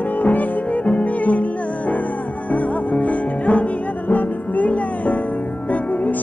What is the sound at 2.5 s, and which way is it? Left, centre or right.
Music, left.